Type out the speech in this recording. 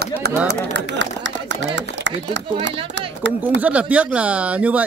Vâng. Đấy, thì cũng rất là tiếc là như vậy.